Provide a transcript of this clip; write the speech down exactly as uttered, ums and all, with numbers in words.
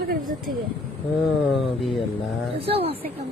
ভিতর থেকে। ও রে আল্লাহ। সব আছে।